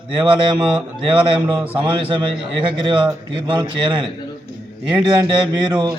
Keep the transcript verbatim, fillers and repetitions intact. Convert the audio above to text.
దేవాలయం దేవాలయంలో సమావేశమై ఏకగ్రీవ తీర్మానం చేయనైనది. ఏంటిదంటే మీరు.